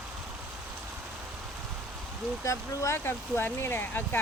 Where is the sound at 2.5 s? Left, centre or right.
Left.